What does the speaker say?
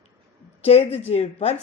ചെയ്ത് ജീവിപ്പാൻ.